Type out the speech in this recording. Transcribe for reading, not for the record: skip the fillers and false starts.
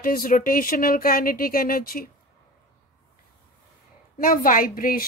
Is rotational kinetic energy. Now vibration.